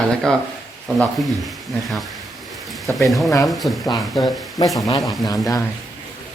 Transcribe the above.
แล้วก็สำหรับผู้หญิงนะครับ จะเป็นห้องน้ำส่วนกลางจะไม่สามารถอาบน้ำได้